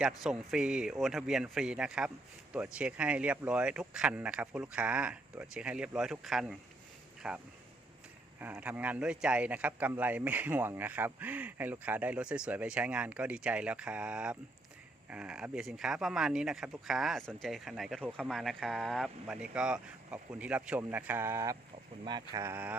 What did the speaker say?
จัดส่งฟรีโอนทะเบียนฟรีนะครับ ตรวจเช็คให้เรียบร้อยทุกคันนะครับคุณลูกค้าตรวจเช็คให้เรียบร้อยทุกคัน ครับ ทำงานด้วยใจนะครับกำไรไม่ห่วงนะครับ ให้ลูกค้าได้รถสวยๆไปใช้งานก็ดีใจแล้วครับ อัปเดตสินค้าประมาณนี้นะครับ ลูกค้าสนใจคันไหนก็โทรเข้ามานะครับ วันนี้ก็ขอบคุณที่รับชมนะครับ ขอบคุณมากครับ